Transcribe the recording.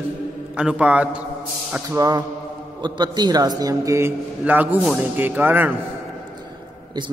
अनुपात अथवा उत्पत्ति ह्रास नियम के लागू होने के कारण।